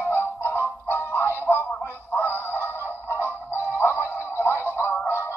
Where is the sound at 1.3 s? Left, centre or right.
Left.